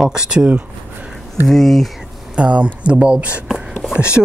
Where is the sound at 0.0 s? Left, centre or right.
Centre.